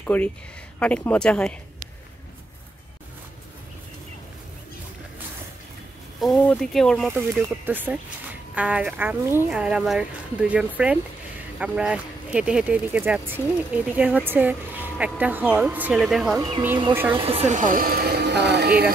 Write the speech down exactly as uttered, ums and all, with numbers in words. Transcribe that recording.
করি, অনেক মজা হয়। ও ওদিকে ওর মতো ভিডিও করতেছে, আর আমি আর আমার দুজন ফ্রেন্ড আমরা হেঁটে হেঁটে এদিকে যাচ্ছি। এদিকে হচ্ছে একটা হল, ছেলেদের হল, মীর মোশাররফ হোসেন হল। এই।